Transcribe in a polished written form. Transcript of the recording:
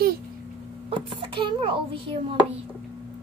What's the camera over here, Mommy?